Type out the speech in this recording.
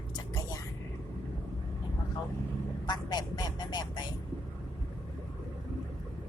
จักรยาน เห็นว่าเขา ปั่นแมบแมบแมบแมบไป